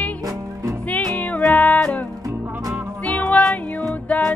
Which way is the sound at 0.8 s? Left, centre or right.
Left.